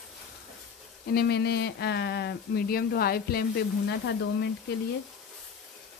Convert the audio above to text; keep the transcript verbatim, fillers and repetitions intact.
इन्हें मैंने medium to high flame पे भूना था दो मिनट के लिए।